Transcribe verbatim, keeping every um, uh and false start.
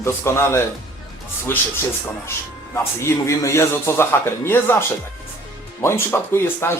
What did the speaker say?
Doskonale słyszy wszystko nasz, nas i mówimy: Jezu, co za haker. Nie zawsze tak jest. W moim przypadku jest tak,